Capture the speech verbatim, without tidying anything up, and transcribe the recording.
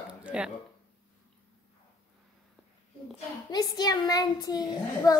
Yeah. Miss Diamante will.